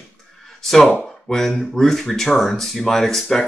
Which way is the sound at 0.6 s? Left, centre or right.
Centre.